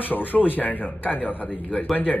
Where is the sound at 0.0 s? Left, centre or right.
Left.